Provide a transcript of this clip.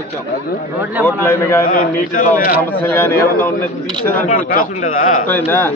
వచ్చాం. రోడ్లైన కానీ నీటి సమస్యలు కానీ ఏమన్నా ఉన్నాయి తీసేదానికి వచ్చాం. అర్థమైందా?